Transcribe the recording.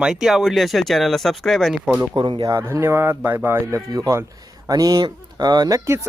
माहिती आवडली असेल, चॅनलला सबस्क्राईब आणि फॉलो करून घ्या. धन्यवाद. Bye bye, love you all. आणि नक्कीच.